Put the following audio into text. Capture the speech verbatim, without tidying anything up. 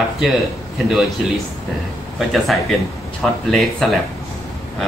Rupture tendo Achilles นะก็จะใส่เป็น short leg slab.